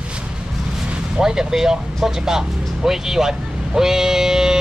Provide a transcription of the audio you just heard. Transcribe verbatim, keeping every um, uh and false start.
我一定卖哦，阁一百，飞机员，飞。